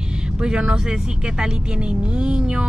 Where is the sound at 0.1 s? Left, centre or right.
Right.